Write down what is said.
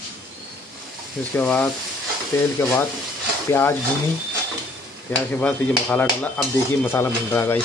उसके बाद तेल के बाद प्याज भूनी, प्याज के बाद फिर ये मसाला डाला। अब देखिए मसाला भुन रहा है।